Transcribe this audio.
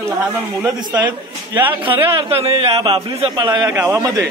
लहान लहान मुलं दिसत आहेत. या खऱ्या अर्थाने या बाभळीचा पाडा या गावामध्ये.